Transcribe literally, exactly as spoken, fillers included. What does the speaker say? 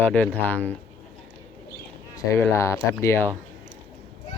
ก็เดินทาง ใช้เวลาแป๊บเดียว